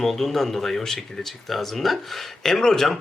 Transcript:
Olduğundan dolayı o şekilde çıktı ağzımdan. Emre Hocam.